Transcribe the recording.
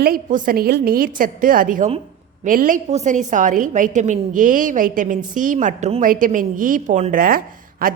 வெள்ளை பூசணியில் நீர்ச்சத்து அதிகம். வெள்ளை பூசணி சாறில் vitamin A, vitamin C மற்றும் வைட்டமின் இ போன்ற.